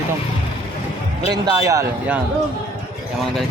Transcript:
Ito. Green dial, yan. Yung mga ganito.